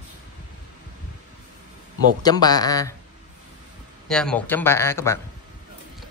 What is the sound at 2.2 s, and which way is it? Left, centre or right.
Speech, centre.